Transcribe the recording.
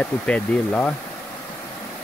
O pé dele lá.